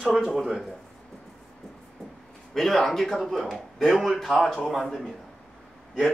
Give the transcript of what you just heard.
출처를 적어줘야 돼요. 왜냐면 암기 카드도요. 내용을 다 적으면 안 됩니다.